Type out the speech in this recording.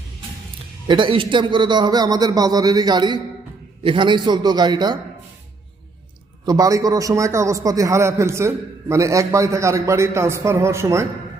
এটা স্ট্যাম্প করে দেওয়া হবে। আমাদের বাজারেরই গাড়ি, এখানেই চলতো গাড়িটা। তো বাড়ি করার সময় কাগজপাতি হারায় ফেলছে, মানে এক বাড়ি থেকে আরেক বাড়ি ট্রান্সফার হওয়ার সময়।